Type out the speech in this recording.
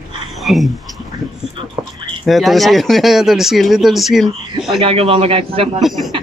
Ito skill, ito skill, ito skill. Ang gagawa magkakasama.